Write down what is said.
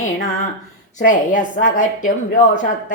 ശ്രേയസ്സകറ്റും രോഷത്തെ.